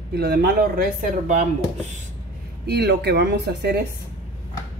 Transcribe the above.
Y lo demás lo reservamos. Y lo que vamos a hacer es